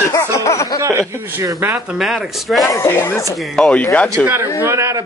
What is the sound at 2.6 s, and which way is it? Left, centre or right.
Speech, left.